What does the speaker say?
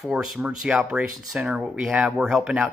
Force Emergency Operations Center, what we have, we're helping out.